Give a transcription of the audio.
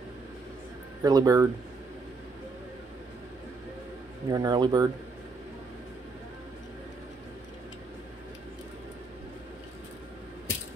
Early bird. You're an early bird.